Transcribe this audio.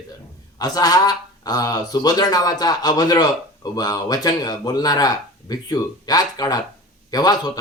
असा हा सुभद्र नावाचा अभद्र वचन बोलणारा भिक्षू त्याच काळात तेव्हाच होता.